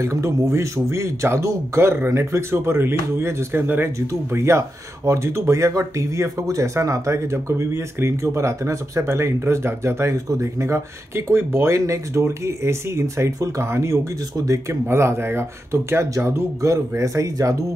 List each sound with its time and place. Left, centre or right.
0.0 s speech: right
4.1 s speech: right
14.9 s speech: right